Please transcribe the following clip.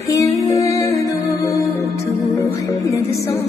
Rien autour n'a de sens.